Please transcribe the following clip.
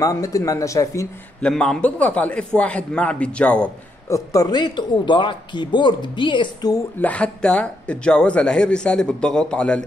مثل ما لنا شايفين لما عم بضغط على ال F1 ما عم بيتجاوب، اضطريت اوضع keyboard PS2 لحتى اتجاوزها لهي الرسالة بالضغط على ال.